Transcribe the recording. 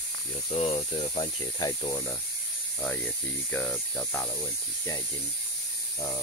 有时候这个番茄太多呢，也是一个比较大的问题。现在已经。